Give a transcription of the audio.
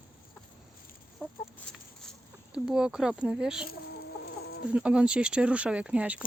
To było okropne, wiesz? Bo ten ogon się jeszcze ruszał, jak miałaś go.